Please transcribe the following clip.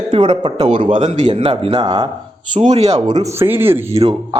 விடப்பட்ட ஒரு வதந்தி என்ன அப்படின்னா, சூர்யா ஒரு ஃபெயிலியர் ஹீரோ.